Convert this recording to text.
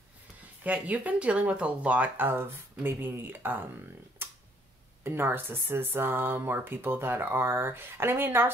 Yeah, you've been dealing with a lot of maybe narcissism or people that are, and I mean,